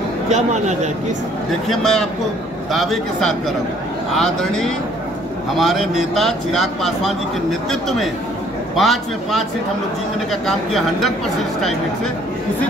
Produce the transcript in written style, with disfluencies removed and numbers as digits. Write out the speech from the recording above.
क्या माना जाए किस? देखिए, मैं आपको दावे के साथ कर रहा हूँ, आदरणीय हमारे नेता चिराग पासवान जी के नेतृत्व में 5 में 5 सीट हम लोग जीतने का काम किया 100% स्ट्राइक रेट से। उसी।